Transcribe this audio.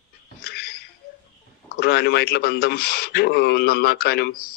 ഖുർആനുമായിട്ടുള്ള ബന്ധം നന്നാക്കാനും.